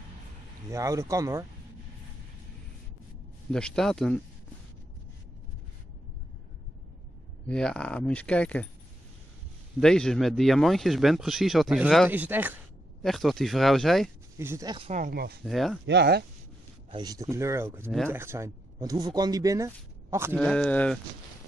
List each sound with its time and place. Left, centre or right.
0.7 s speech: centre
3.5 s speech: centre
7.4 s speech: centre
9.8 s speech: centre
14.4 s speech: centre
14.9 s speech: right
15.4 s speech: centre
15.9 s speech: right
16.9 s speech: centre
20.3 s speech: centre